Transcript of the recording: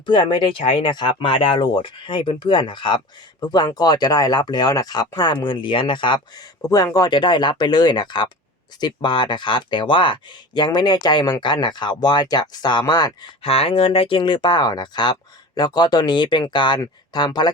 เพื่อนไม่ได้ใช้นะครับ มาดาวน์โหลดให้เพื่อนๆนะครับ เพื่อนๆก็จะได้รับแล้วนะครับ50,000เหรียญนะครับ เพื่อนๆก็จะได้รับไปเลยนะครับ10 บาทนะครับ แต่ว่ายังไม่แน่ใจเหมือนกันนะครับ ว่าจะสามารถหาเงินได้จริงหรือเปล่านะครับ แล้วก็ตัวนี้เป็นการทำภาร